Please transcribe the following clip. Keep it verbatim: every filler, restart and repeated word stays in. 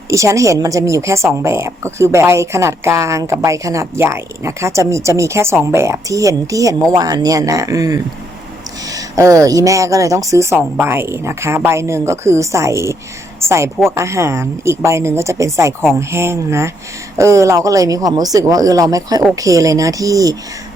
อีฉันเห็นมันจะมีอยู่แค่สองแบบก็คือแบบใบขนาดกลางกับใบขนาดใหญ่นะคะ จะมีจะมีแค่สองแบบที่เห็นที่เห็นเมื่อวานเนี่ยนะอืม เอออีแม่ก็เลยต้องซื้อสองใบนะคะ ใบหนึ่งก็คือใส่ใส่พวกอาหาร อีกใบหนึ่งก็จะเป็นใส่ของแห้งนะ เออ เราก็เลยมีความรู้สึกว่าเออเราไม่ค่อยโอเคเลยนะที่